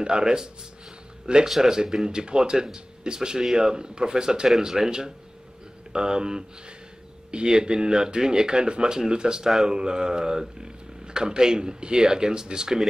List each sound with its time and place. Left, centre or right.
0.0 s speech: right